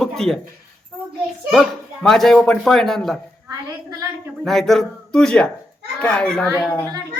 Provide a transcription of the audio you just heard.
बघतीय बघ, माझ्या आई बापाने पाळणा आणला. नाहीतर तुझ्या काय लागा.